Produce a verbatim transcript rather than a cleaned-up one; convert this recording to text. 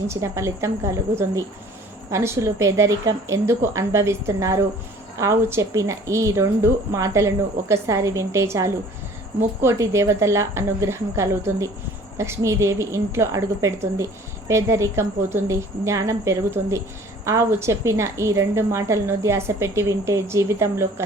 ఫలితం కలుగుతుంది. మనుషులు పేదరికం ఎందుకు అనుభవిస్తున్నారు? ఆవు చెప్పిన ఈ రెండు మాటలను ఒకసారి వింటే చాలు, ముక్కోటి దేవతల అనుగ్రహం కలుగుతుంది. లక్ష్మీదేవి ఇంట్లో అడుగు పెడుతుంది. పేదరికం పోతుంది, జ్ఞానం పెరుగుతుంది. ఆవు చెప్పిన ఈ రెండు మాటలను ధ్యాస పెట్టి వింటే జీవితంలో.